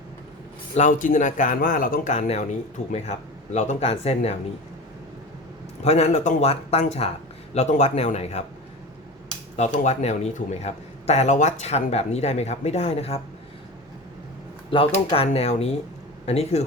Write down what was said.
เราจินตนาการว่าเราต้องการแนวนี้ถูกไหมครับ เราต้องการเส้นแนวนี้ เพราะฉะนั้นเราต้องวัดตั้งฉาก เราต้องวัดแนวไหนครับ เราต้องวัดแนวนี้ถูกไหมครับ แต่เราวัดชันแบบนี้ได้ไหมครับ ไม่ได้นะครับ เราต้องการแนวนี้ อันนี้คือ